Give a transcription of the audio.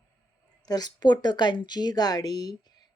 तर स्फोटकांची गाडी.